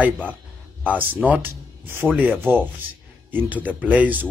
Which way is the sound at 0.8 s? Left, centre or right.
Right.